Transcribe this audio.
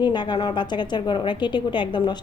না, কারণ আমার বাচ্চা কাচ্চার ঘর ওরা কেটে কুটে একদম নষ্ট।